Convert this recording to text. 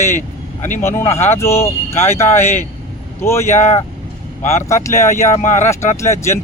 आणि म्हणून हा जो कायदा आहे तो या भारतातल्या, या महाराष्ट्रातल्या.